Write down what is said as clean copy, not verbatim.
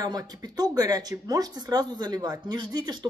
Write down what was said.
Прямо кипяток горячий, можете сразу заливать. Не ждите, что